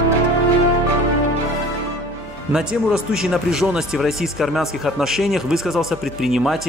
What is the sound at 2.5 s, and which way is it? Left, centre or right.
Speech, centre.